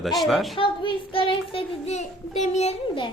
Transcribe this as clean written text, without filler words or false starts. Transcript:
Arkadaşlar. Evet, Hot Wheels Garage seti demeyelim de.